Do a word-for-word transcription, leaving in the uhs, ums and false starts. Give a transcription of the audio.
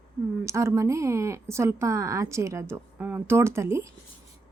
ಅವ್ರ ಮನೆ ಸ್ವಲ್ಪ ಆಚೆ ಇರೋದು, ತೋಟದಲ್ಲಿ.